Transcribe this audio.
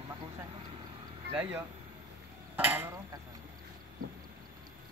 Omahku usah kok. Lah iya. Loro kas.